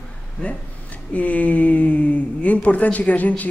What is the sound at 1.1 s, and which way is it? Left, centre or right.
Speech, left.